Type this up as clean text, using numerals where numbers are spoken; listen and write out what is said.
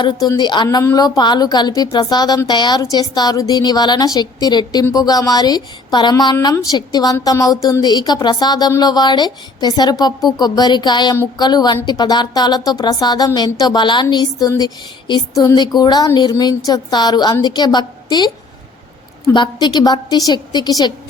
మారుతుంది. అన్నంలో పాలు కలిపి ప్రసాదం తయారు చేస్తారు. దీని వలన శక్తి రెట్టింపుగా మారి పరమాన్నం శక్తివంతమవుతుంది. ఇక ప్రసాదంలో వాడే పెసరపప్పు, కొబ్బరికాయ ముక్కలు వంటి పదార్థాలతో ప్రసాదం ఎంతో బలాన్ని ఇస్తుంది కూడా నిర్మించుతారు. అందుకే భక్తికి భక్తి, శక్తికి శక్తి.